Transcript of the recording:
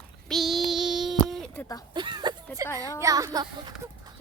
삐 됐다. 됐다요. 야.